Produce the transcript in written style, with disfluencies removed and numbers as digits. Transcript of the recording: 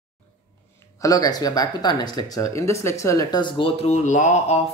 Hello guys, we are back with our next lecture. In this lecture, let us go through law of